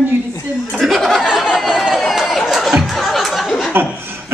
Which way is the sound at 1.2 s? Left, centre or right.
Centre.